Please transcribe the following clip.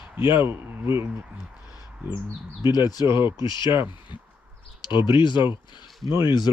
Я біля цього куща обрізав, ну і